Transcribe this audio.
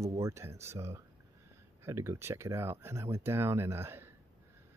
War tent, so I had to go check it out. And I went down and I